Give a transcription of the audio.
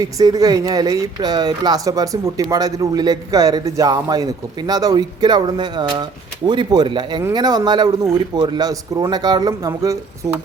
Fix ചെയ്ത് കഴിഞ്ഞാൽ ഈ പ്ലാസ്റ്റർ പാരിസും പുട്ടിമ്പാടെ ഇതിന്റെ ഉള്ളിലേക്ക് കയറിയിട്ട് ജാമായി നിൽക്കും. പിന്നെ അത് ഒരിക്കലും അവിടുന്ന് ഊരിപ്പോരില്ല. എങ്ങനെ വന്നാലും അവിടുന്ന് ഊരിപ്പോരില്ല. സ്ക്രൂവിനെക്കാട്ടിലും നമുക്ക് സൂപ്പർ.